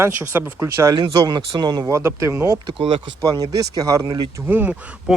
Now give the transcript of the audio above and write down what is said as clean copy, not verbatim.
Що в себе включає лінзовану ксенонову адаптивну оптику, легкосплавні диски, гарну літню гуму,